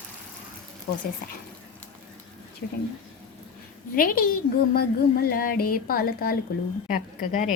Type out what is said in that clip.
పోసేసా. చూడండి, రెడీ. గుమ్మ గుమ్మలాడే పాల తాలూకులు చక్కగా.